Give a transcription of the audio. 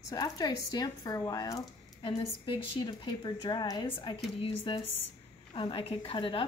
So after I stamp for a while and this big sheet of paper dries, I could use this, I could cut it up.